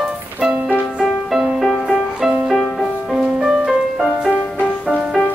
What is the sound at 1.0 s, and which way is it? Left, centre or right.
Music, centre.